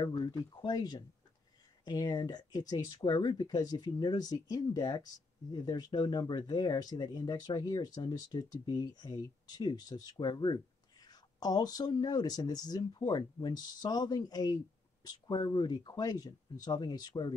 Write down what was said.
Root equation. And it's a square root because if you notice the index, there's no number there. See that index right here? It's understood to be a 2, so square root. Also notice, and this is important, when solving a square root equation,